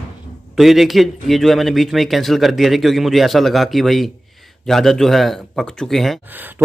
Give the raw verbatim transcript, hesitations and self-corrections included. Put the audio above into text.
तो ये देखिए, ये जो है मैंने बीच में ही कैंसिल कर दिया था क्योंकि मुझे ऐसा लगा कि भाई ज़्यादा जो है पक चुके हैं। तो।